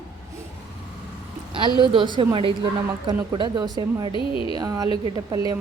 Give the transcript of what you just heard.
ಅಲ್ಲೂ ದೋಸೆ ಮಾಡಿದ್ಲು ನಮ್ಮ ಅಕ್ಕನೂ ಕೂಡ. ದೋಸೆ ಮಾಡಿ ಆಲೂಗೆಡ್ಡೆ ಪಲ್ಯ.